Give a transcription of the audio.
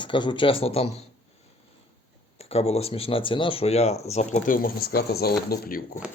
Скажу чесно, там така була смішна ціна, що я заплатив, можна сказати, за одну плівку.